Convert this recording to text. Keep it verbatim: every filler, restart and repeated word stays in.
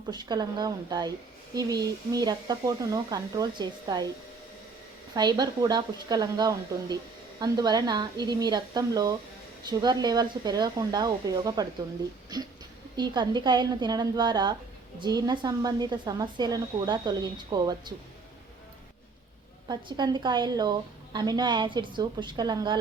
పుష్కలంగా ఉంటాయి. ఇవి మీ రక్తపోటును కంట్రోల్ చేస్తాయి. ఫైబర్ కూడా పుష్కలంగా ఉంటుంది. అందువలన ఇది మీ రక్తంలో షుగర్ లెవెల్స్ పెరగకుండా ఉపయోగపడుతుంది. ఈ కందికాయలను తినడం ద్వారా జీర్ణ సంబంధిత సమస్యలను కూడా తొలగించుకోవచ్చు. పచ్చి కందికాయల్లో అమినో యాసిడ్స్ పుష్కలంగా.